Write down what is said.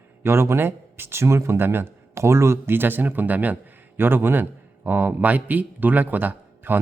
여러분의 비춤을 본다면, 거울로 네 자신을 본다면 여러분은 might be 놀랄 거다.